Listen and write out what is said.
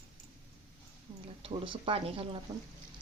थोडंसं पाणी घालून आपण.